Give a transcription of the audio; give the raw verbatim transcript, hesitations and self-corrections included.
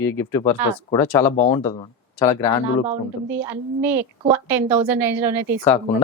Gift purpose కూడా చాలా బాగుంటుంది మేడం. చాలా గ్రాండ్ చాలా లుక్ ఉంటుంది. బాగుంటుంది. అన్ని ఎక్కువ ten thousand range లోనే కాకుండా.